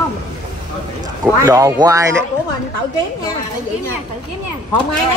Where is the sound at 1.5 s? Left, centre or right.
Centre.